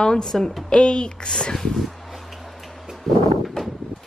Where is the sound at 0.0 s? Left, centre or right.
Left.